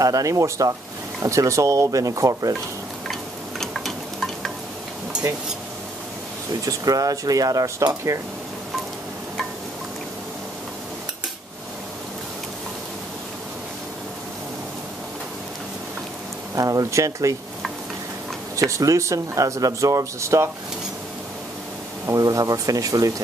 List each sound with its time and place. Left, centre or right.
0.0 s speech: right
3.1 s a sound: centre
6.6 s speech: right
16.5 s speech: right
18.6 s speech: right
22.0 s speech: right